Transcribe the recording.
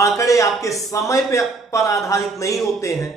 आंकड़े आपके समय पर आधारित नहीं होते हैं।